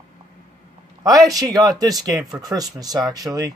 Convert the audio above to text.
I actually got this game for Christmas, actually.